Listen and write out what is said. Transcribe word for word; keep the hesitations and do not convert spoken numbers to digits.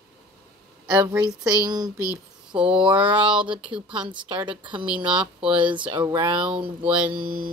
Everything before all the coupons started coming off was around one.